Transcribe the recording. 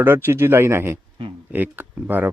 बॉर्डरची जी line आहे एक 12.